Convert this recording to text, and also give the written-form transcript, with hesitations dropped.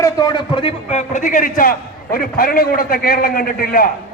പ്രതികരിച്ച ഒരു ഭരണകൂടത്തെ കേരളം കണ്ടിട്ടില്ല.